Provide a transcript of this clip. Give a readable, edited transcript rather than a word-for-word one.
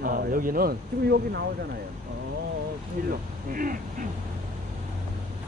아, 여기는? 지금 여기 나오잖아요. 일로.